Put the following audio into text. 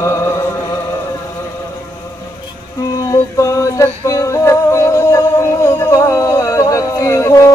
मुबारक हो, मुबारक हो।